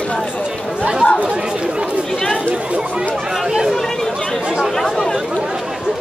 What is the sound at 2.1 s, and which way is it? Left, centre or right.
Chatter, centre.